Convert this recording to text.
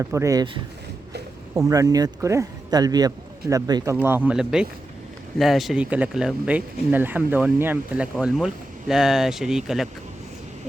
তারপরে উমরার নিয়ত করে তালবিয়া, লাব্বাইক আল্লাহুম্মা লাব্বাইক লা শারীকা লাক লাব্বাইক ইন্নাল হামদা ওয়ান নি'মাতা লাক ওয়াল মুলক লা শারীকা লাক।